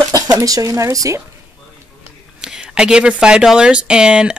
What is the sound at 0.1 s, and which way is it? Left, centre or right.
Speech, right.